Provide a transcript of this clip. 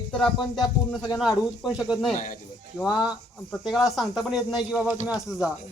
तर आपण त्या पूर्ण सगळ्यांना अडवूच पण शकत नाही नाही, अजिबात. किंवा प्रत्येकाला सांगता पण येत नाही की बाबा तुम्ही असं जा.